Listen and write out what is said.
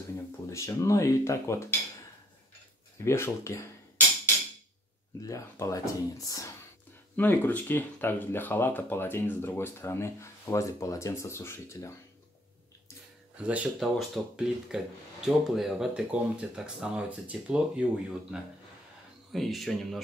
В будущем. Ну и так вот вешалки для полотенец. Ну и крючки также для халата, полотенец с другой стороны возле полотенцесушителя. За счет того, что плитка теплая, в этой комнате так становится тепло и уютно. Ну и еще немножко.